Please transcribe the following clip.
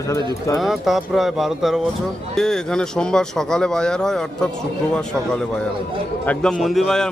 সাথে যুক্ত আছেন? হ্যাঁ, তা প্রায় 12-13 বছর। এখানে সোমবার সকালে বাজার হয়, অর্থাৎ শুক্রবার সকালে বাজার হয়। একদম মন্দির বাজার।